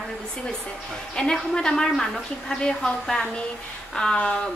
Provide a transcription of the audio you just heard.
হৈ গুচি গৈছে। এনে সময়ত আমাৰ মানসিকভাৱেই হওক বা আমি।